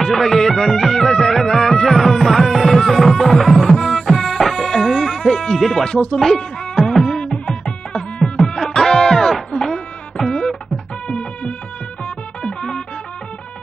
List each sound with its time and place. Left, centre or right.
0.0 s music: centre
6.1 s speech: centre
6.8 s music: centre
7.2 s music: centre
9.5 s a sound: centre
11.1 s music: left